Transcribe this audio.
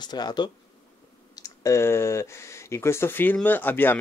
Mostrato. In questo film abbiamo